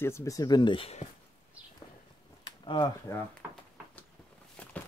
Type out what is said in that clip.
Jetzt ein bisschen windig. Ach ja.